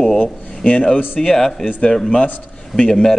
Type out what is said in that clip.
In OCF is there must be a